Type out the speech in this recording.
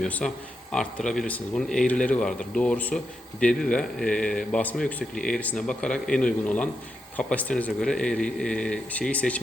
Arttırabilirsiniz. Bunun eğrileri vardır. Doğrusu debi ve basma yüksekliği eğrisine bakarak en uygun olan kapasitenize göre eğri şeyi seçmek.